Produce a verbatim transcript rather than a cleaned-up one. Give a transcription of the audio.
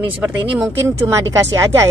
Seperti ini mungkin cuma dikasih aja.